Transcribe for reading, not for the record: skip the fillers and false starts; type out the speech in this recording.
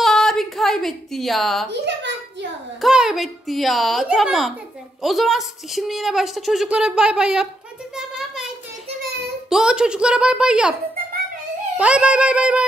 Abin kaybetti ya. Yine başlıyorum. Kaybetti ya. Yine Tamam. başladım. O zaman şimdi yine başla. Çocuklara bay bay yap. Çocuklar bay bay. Görüşürüz. Doğu, çocuklara bay bay yap. Bay bay bay bay bay.